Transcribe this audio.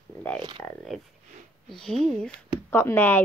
There we go. You've got Mary.